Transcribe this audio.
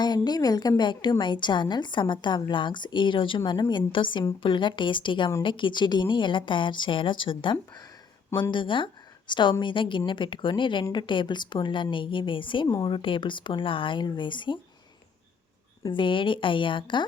Hi అండి, welcome back to my channel Samatha vlogs. ఈరోజు మనం ఎంతో సింపుల్గా టేస్టీగా ఉండే కిచిడీని ఎలా తయారు చేయాలో చూద్దాం. ముందుగా స్టవ్ మీద గిన్నె పెట్టుకొని 2 టేబుల్ స్పూన్ల నెయ్యి వేసి 3 టేబుల్ స్పూన్ల ఆయిల్ వేసి వేడి అయ్యాక.